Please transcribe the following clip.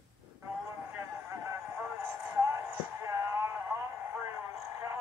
Looking for that first touchdown. Humphrey was coming.